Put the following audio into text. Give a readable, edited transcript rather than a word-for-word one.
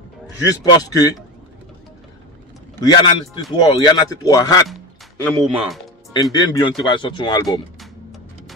Jis paske Rihanna te twò hot nan moman. And then Beyoncé pral sòti yon album.